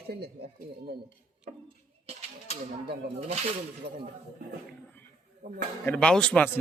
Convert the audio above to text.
এটা বাউস মাছ।